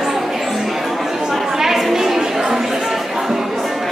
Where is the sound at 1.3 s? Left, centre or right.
Centre.